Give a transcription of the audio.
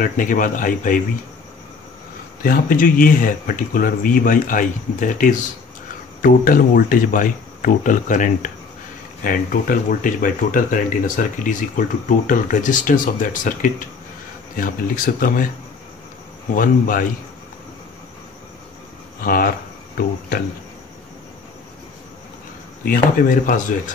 पलटने के बाद I by we. तो यहाँ पे जो ये है particular V by I, that is total voltage by total current, and total voltage by total current in a circuit is equal to total resistance of that circuit. तो यहाँ पे लिख सकता हूँ मैं 1 by R total. तो यहाँ पे मेरे पास जो